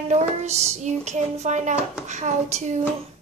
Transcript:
Doors, you can find out how to